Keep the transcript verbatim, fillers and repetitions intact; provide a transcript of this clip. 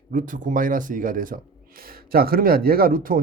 루트 구 마이너스 이가 돼서. 자, 그러면 얘가 루트